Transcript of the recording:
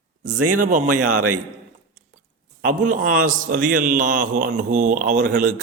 ஜைனப் அம்மையாரை அபுல் ஆஸ் ரலியல்லாஹு அன்ஹு அவர்களுக்கு